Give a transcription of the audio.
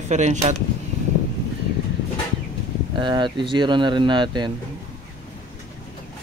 Reference shot. At i-zero na rin natin.